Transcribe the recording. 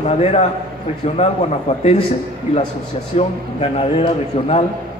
Ganadera Regional Guanajuatense y la Asociación Ganadera Regional.